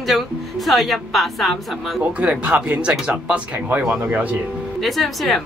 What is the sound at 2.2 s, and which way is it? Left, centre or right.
Speech, centre.